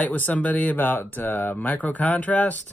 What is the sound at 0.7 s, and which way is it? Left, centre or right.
Speech, left.